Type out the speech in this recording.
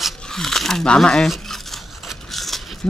Bá mạnh.